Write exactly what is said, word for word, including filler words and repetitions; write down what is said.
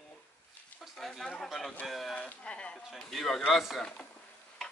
Questo è quello che, che c'è. Viva, grazie.